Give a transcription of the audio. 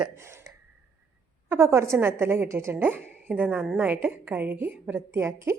അപ്പോൾ കുറച്ച് നത്തൽ കിട്ടിയിട്ടുണ്ട്. ഇത് നന്നായിട്ട് കഴുകി വൃത്തിയാക്കി.